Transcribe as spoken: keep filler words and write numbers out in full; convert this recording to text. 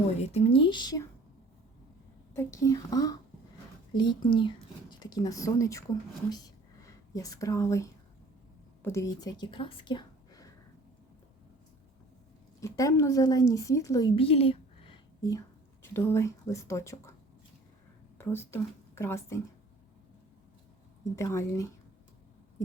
Темніші такі, а літні, такі на сонечку, ось яскравий. Подивіться, які краски. І темно-зелені, і світло, і білі, і чудовий листочок. Просто красень. Ідеальний.